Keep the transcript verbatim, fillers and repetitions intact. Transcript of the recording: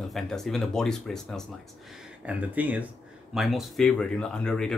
Fantastic. Even the body spray smells nice. And the thing is, my most favorite, you know, underrated.